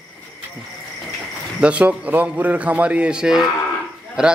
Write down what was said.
দর্শক, রংপুরের খামারি এসে।